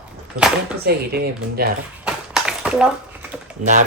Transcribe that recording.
그 핑크색 이름이 뭔지 알아? 몰라. 나.